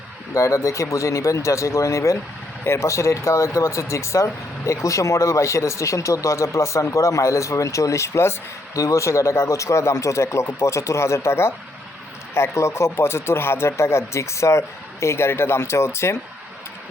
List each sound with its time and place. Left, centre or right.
0.3 s speech: left
8.7 s speech: left